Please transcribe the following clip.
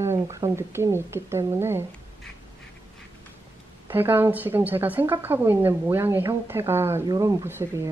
그런 느낌이 있기 때문에 대강 지금 제가 생각하고 있는 모양의 형태가 이런 모습이에요.